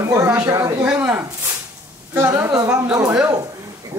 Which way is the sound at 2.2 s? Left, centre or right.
Right.